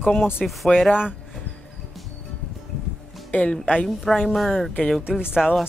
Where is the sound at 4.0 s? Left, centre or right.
Centre.